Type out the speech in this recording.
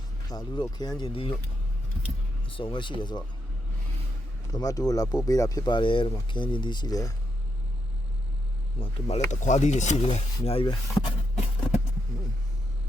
အာလူတို့ခရမ်းချဉ်သီးတို့အစုံပဲရှိတယ်ဆိုတော့ဒီမှာသူကိုလာပို့ပေးတာဖြစ်ပါတယ်ဒီမှာခရမ်းချဉ်သီးရှိတယ်ဒီမှာလည်းသခွားသီးတွေရှိတယ်အများကြီးပဲ။